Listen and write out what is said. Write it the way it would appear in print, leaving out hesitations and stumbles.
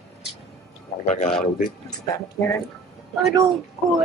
Meg megállódik. Nem kérek.